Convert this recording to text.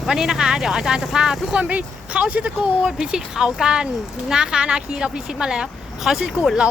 วันนี้นะคะ เดี๋ยวอาจารย์จะพาทุกคนไปเขาคิชฌกูฏพิชิตเขากันนาคานาคีเราพิชิตมาแล้ว เขาคิชฌกูฏเรา